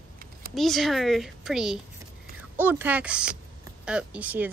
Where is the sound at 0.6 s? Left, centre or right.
Centre.